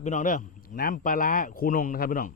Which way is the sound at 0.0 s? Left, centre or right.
Left.